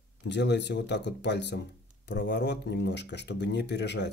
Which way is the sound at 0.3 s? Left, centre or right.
Left.